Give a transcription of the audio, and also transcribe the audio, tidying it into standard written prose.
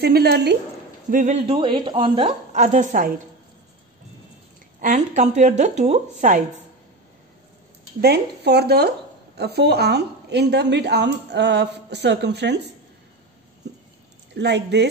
Similarly, we will do it on the other side and compare the two sides. Then for the forearm, in the mid-arm circumference, like this.